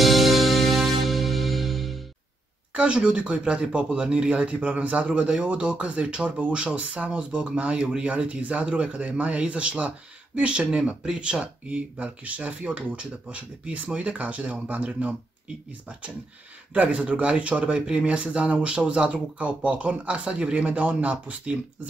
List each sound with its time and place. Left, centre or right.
0.0 s music: centre
2.7 s speech: right
16.7 s speech: right